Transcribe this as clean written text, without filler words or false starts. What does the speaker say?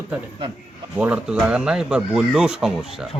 বলার তো জায়গা নাই, এবার বললেও সমস্যা।